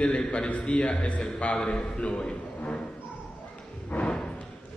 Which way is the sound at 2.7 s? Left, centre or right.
Left.